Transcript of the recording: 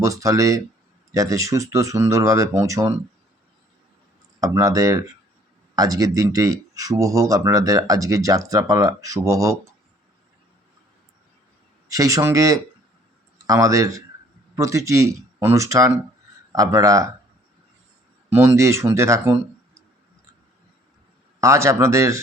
গন্তব্যস্থলে যাতে সুস্থ সুন্দরভাবে পৌঁছন। আপনাদের আজকের দিনটি শুভ হোক, আপনাদের আজকের যাত্রাপালা শুভ হোক। সেই সঙ্গে আমাদের প্রতিটি অনুষ্ঠান আপনারা মন দিয়ে শুনতে থাকুন। আজ আপনাদের।